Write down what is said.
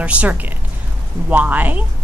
Circuit. Why?